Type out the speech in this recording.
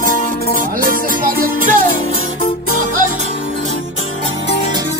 ¡Ese pariente! ¡Ay!